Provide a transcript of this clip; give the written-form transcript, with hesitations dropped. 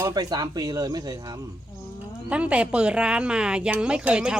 ไป3 ปีเลยไม่เคยทำ ตั้งแต่เปิดร้านมายังไม่เคยทำ